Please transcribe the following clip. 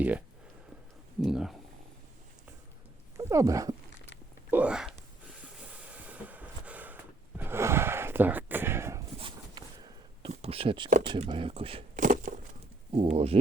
No. No dobra. Tak. Tu puszeczkę trzeba jakoś ułożyć.